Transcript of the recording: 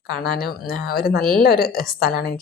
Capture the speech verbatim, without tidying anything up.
കാണാനും ഒരു നല്ലൊരു സ്ഥലമാണ്. എനിക്ക്.